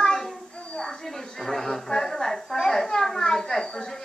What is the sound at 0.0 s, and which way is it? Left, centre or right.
Child singing, left.